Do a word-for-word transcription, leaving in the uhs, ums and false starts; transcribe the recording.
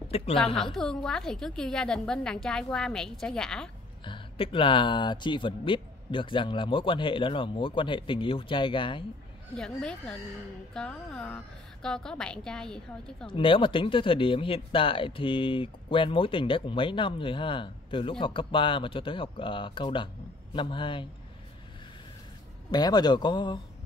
Còn Tức là hở thương quá thì cứ kêu gia đình bên đàn trai qua mẹ sẽ gả. À, tức là chị vẫn biết được rằng là mối quan hệ đó là mối quan hệ tình yêu trai gái. Vẫn biết là có có có bạn trai vậy thôi chứ còn. Nếu mà tính tới thời điểm hiện tại thì quen mối tình đấy cũng mấy năm rồi ha, từ lúc Dạ. học cấp ba mà cho tới học uh, cao đẳng năm hai. Bé bao giờ có